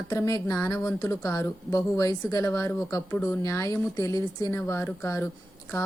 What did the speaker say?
మాత్రమే జ్ఞానవంతులు కారు. బహు వయసు గలవారు ఒకప్పుడు న్యాయము తెలిసినవారు కారు.